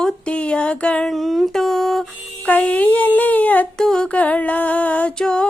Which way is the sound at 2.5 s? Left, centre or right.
Left.